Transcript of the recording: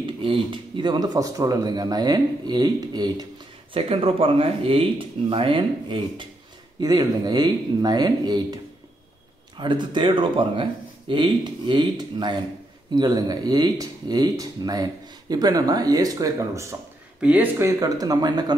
8. இதை வந்து ஃபஸ்ட் ரோவில் எழுதுங்க 9 8 8. செகண்ட் ரோ பாருங்கள் 8 9 8. இதை எழுதுங்க 8 9 8. அடுத்து தேர்ட் ரோ பாருங்கள் 8 8 9. இங்கே எழுதுங்க 8 8 9. இப்போ என்னென்னா ஏ ஸ்கொயர் கண்டுபிடிச்சிட்டோம். இப்போ ஏ ஸ்கொயருக்கு அடுத்து நம்ம என்ன